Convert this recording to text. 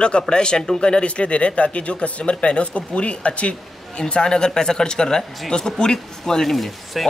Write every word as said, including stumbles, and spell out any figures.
कपड़ा है, शैंटून का इनर इसलिए दे रहे हैं ताकि जो कस्टमर पहने उसको पूरी अच्छी, इंसान अगर पैसा खर्च कर रहा है तो उसको पूरी क्वालिटी मिले।